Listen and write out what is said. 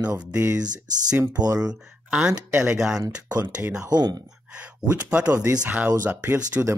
Of this simple and elegant container home. Which part of this house appeals to the